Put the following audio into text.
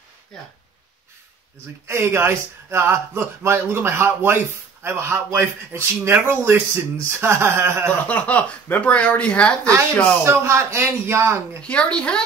Yeah. It's like, hey guys, look at my hot wife. I have a hot wife, and she never listens. Remember, I already had this show. I am so hot and young. He already had